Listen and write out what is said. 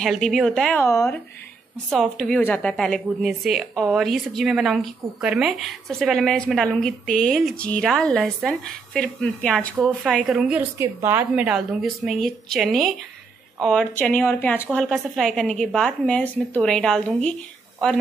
Healthy भी होता है और सॉफ्ट भी हो जाता है पहले गूंदने से। और ये सब्जी मैं बनाऊंगी कुकर में। सबसे पहले मैं इसमें डालूंगी तेल, जीरा, लहसुन, फिर प्याज को फ्राई करूंगी और उसके बाद मैं डाल दूंगी उसमें ये चने। और चने और प्याज को हल्का सा फ्राई करने के बाद मैं इसमें तोरई डाल दूंगी और।